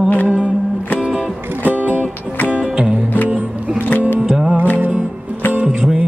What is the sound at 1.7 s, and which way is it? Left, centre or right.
Music, right.